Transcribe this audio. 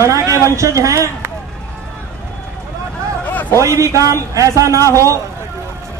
के वंशज हैं, कोई भी काम ऐसा ना हो।